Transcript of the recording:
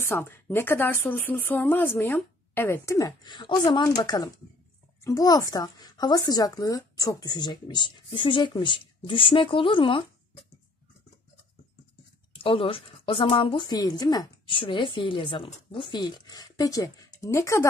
Ne kadar sorusunu sormaz mıyım? Evet, değil mi? O zaman bakalım. Bu hafta hava sıcaklığı çok düşecekmiş. Düşecekmiş. Düşmek olur mu? Olur. O zaman bu fiil değil mi? Şuraya fiil yazalım. Bu fiil. Peki ne kadar